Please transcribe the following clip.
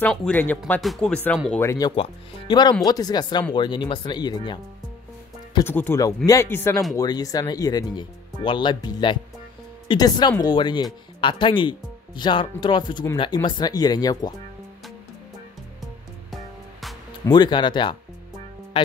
Siran u yɛrɛ ɲɛ, kuma tɛ ko bɛ siran mɔgɔ wɛrɛ ɲɛ quoi. I b'a dɔn, mɔgɔ tɛ se ka siran mɔgɔ wɛrɛ ɲɛ n'i ma siran i yɛrɛ ɲɛ. Kɛcogo t'o la o. N'i y'a ye i siranna mɔgɔ wɛrɛ ɲɛ, i siranna i yɛrɛ de ɲɛ. Walahi bilahi, i tɛ siran mɔgɔ wɛrɛ ɲɛ a tant que genre n tɔgɔ b'a fɔ cogo min na, i ma siran i yɛrɛ ɲɛ quoi. Mun de kan tɛ yan?